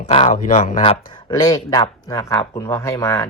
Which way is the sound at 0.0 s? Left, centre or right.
Left.